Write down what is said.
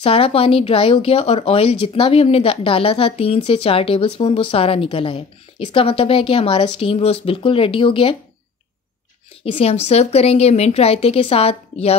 सारा पानी ड्राई हो गया और ऑयल जितना भी हमने डाला था 3 से 4 टेबलस्पून वो सारा निकल आया। इसका मतलब है कि हमारा स्टीम रोस्ट बिल्कुल रेडी हो गया है। इसे हम सर्व करेंगे मिंट रायते के साथ या।